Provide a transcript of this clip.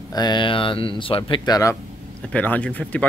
And so I picked that up. I paid 150 bucks.